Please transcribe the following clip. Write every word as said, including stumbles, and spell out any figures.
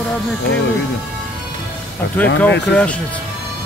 Radnika ili... A to je kao krajašnica.